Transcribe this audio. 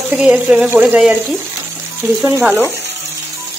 থেকে এর প্রেমে পড়ে যাই আর কি, ভীষণই ভালো।